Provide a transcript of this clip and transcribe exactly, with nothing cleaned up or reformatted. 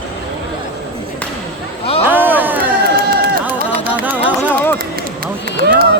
아웃, 아웃, 아웃, 아웃, 아웃. 아웃 아니야?